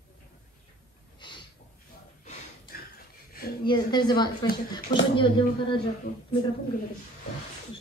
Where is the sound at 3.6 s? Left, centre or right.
Centre.